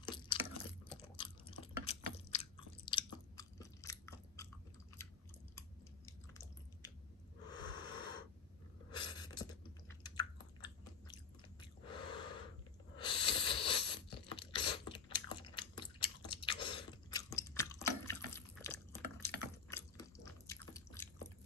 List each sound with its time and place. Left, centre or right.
0.0 s chewing: centre
7.4 s snort: centre
8.9 s typing: centre
11.8 s gasp: centre
12.9 s wheeze: centre
14.3 s chewing: centre